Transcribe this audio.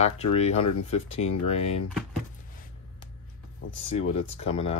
Factory 115 grain. Let's see what it's coming out.